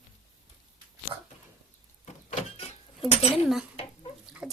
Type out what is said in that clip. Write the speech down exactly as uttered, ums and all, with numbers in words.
Gidelim mi? Hadi.